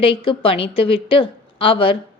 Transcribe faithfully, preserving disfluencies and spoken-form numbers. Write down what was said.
டைக்குப் பணித்துவிட்டு அவர்.